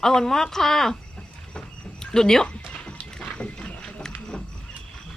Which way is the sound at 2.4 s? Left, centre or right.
Left.